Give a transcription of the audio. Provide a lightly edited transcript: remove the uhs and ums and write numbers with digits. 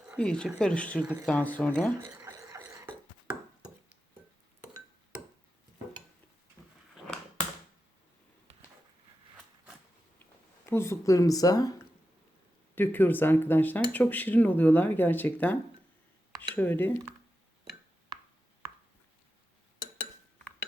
İyice karıştırdıktan sonra buzluklarımıza döküyoruz arkadaşlar. Çok şirin oluyorlar gerçekten. Şöyle.